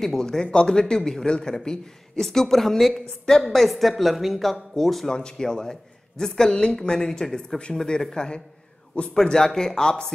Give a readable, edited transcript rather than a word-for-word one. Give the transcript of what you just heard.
बोलते हैं, cognitive behavioural therapy. इसके ऊपर हमने एक step by step learning का कोर्स लॉन्च किया हुआ है, जिसका लिंक मैंने नीचे डिस्क्रिप्शन में दे रखा है। उस पर जाके आप।